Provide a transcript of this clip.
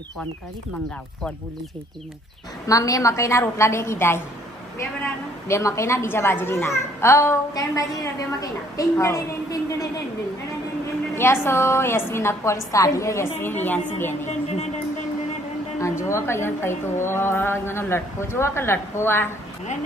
Phone કરી મંગાવ, phone ભૂલી જઈ હતી હું. મમ્મીએ મકાઈના રોટલા બે કીધા. બે બનાવવાના? બે મકાઈના, બીજા બાજરીના. ઓ. ત્રણ બાજરીના, બે મકાઈના. યસો યશવી નખ પોલિશ કાઢી, યશવી વિયાંશી બેને. હા, જુઓ કે અહીંયા થઈ તો એનો લટકો જુઓ કે લટકો આ.